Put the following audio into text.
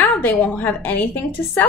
They won't have anything to sell.